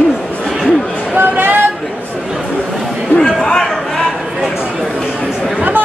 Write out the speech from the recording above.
Go, Deb! Come on.